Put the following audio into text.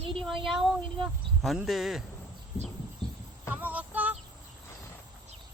이리 와, 야옹, 이리 와. 안 돼. 다 먹었어?